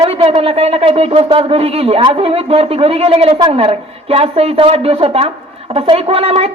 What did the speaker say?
विद्यार्थ्यांना काही ना काही भेटवस्तू आज घरी गेली. आज हे विद्यार्थी घरी गेले गेले सांगणार की आज सईचा वाढदिवस होता. आता सई कोण आहे माहित?